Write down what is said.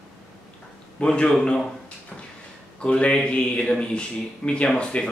Buongiorno colleghi ed amici, mi chiamo Stefano.